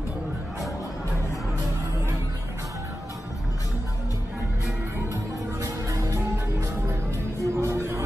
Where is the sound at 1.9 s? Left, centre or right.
Right.